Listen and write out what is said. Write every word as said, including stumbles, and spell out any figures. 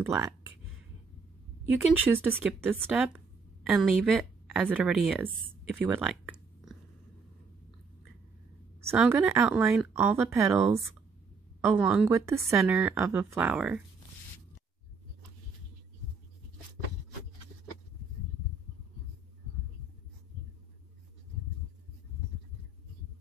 Black. You can choose to skip this step and leave it as it already is if you would like. So I'm gonna outline all the petals along with the center of the flower.